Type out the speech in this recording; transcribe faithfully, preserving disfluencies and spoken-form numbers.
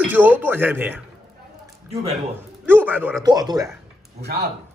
酒多少钱一瓶？六百多。六百多的，多少度的？五十二度。